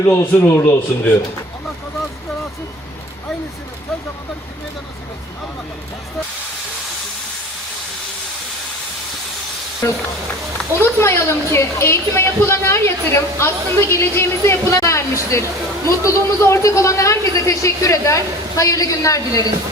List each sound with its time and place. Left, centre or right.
0.0 s speech: left
9.8 s a man's voice: left